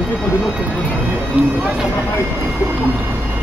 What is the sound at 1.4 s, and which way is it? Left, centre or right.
Speech, right.